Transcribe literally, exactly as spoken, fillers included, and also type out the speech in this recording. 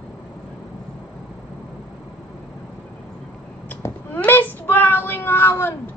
Missed by Erling Haaland.